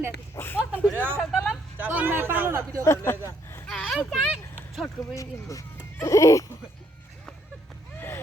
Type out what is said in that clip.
প্রথম কিছু খেলতাম তখন পারলো না ভিডিও।